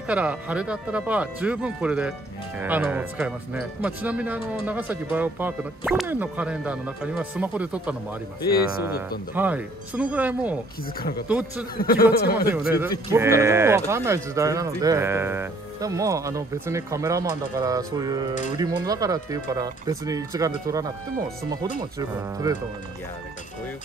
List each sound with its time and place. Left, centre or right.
0.1 s speech: centre
9.3 s speech: centre
11.0 s a man's voice: left
11.2 s speech: centre
11.7 s a man's voice: left
13.1 s speech: centre